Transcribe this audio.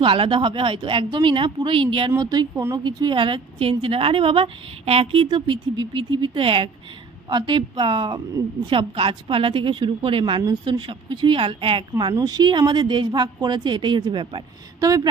আলাদা হবে হয়তো, একদমই না, পুরো ইন্ডিয়ার মতোই, কোনো কিছুই আলাদা চেঞ্জ না। আরে বাবা, একই তো পৃথিবী, পৃথিবী তো এক। অতএব সব গাছপালা থেকে শুরু করে মানুষজন সব কিছুই এক, মানুষই আমাদের দেশ ভাগ করেছে, এটাই হচ্ছে ব্যাপার। তবে।